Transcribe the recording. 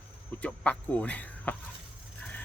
Pucuk paku ni.